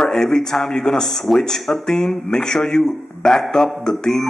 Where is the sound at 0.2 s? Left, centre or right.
Centre.